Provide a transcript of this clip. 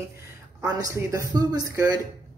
Honestly, the food was good.